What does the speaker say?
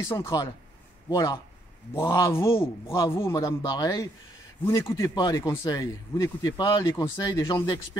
Centrale. Voilà. Bravo, bravo Madame Bareil. Vous n'écoutez pas les conseils. Vous n'écoutez pas les conseils des gens d'experts.